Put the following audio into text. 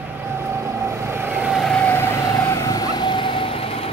(no speech)